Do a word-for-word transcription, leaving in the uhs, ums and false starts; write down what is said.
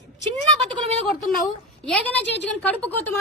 చిన్న బతుకుల మీద కొడుతున్నావు. ఏదైనా చేయొచ్చు కానీ కడుపు కోత.